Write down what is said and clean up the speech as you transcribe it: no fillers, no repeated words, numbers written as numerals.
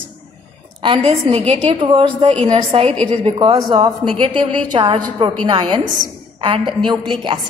And this negative towards the inner side, it is because of negatively charged protein ions and nucleic acid.